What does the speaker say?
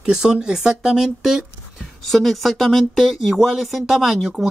Que son exactamente iguales en tamaño, como